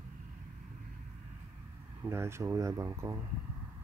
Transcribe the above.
Daiso, Dai Bangkok.